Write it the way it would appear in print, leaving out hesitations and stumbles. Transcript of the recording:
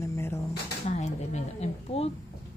The middle. Ah, in the middle. And put.